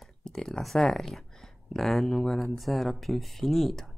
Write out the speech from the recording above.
della serie da n uguale a 0 a più infinito.